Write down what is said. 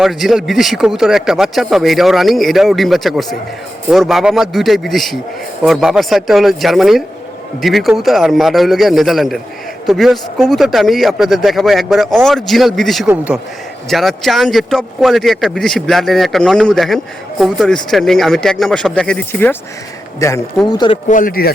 Original বিদেশি কবুতরের একটা বাচ্চা, তবে এটাও রানিং, এটাও ডিম বাচ্চা করছে। ওর বাবা মা দুইটাই বিদেশি। ওর বাবার সাইডটা হলো জার্মানির ডিবির কবুতর, আর মাটা হলো গিয়ে নেদারল্যান্ডের। তো ভিউয়ার্স, কবুতরটা আমি আপনাদের দেখাবো একবারে অরিজিনাল বিদেশি কবুতর। যারা চান যে টপ কোয়ালিটি একটা বিদেশি ব্লাড লাইনের একটা নন দেখেন কবুতর স্ট্যান্ডিং, আমি ট্যাগ নাম্বার সব দেখিয়ে দিচ্ছি ভিউয়ার্স। দেখেন কবুতরের কোয়ালিটি।